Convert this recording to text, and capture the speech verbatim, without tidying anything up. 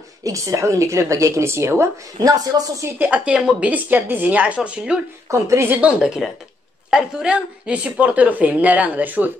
يكسلحون ال club كي كنسي هو، non c'est la société A T M Mobilis qui a désigné عاشور شلول comme président de club. ارثورا les supporters فهمنا راه ذا شوت.